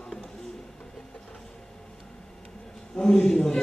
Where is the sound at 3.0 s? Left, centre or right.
Centre.